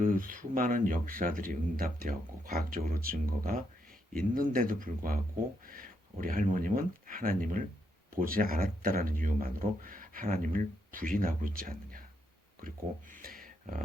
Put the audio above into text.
그 수많은 역사들이 응답되었고 과학적으로 증거가 있는데도 불구하고 우리 할머님은 하나님을 보지 않았다라는 이유만으로 하나님을 부인하고 있지 않느냐. 그리고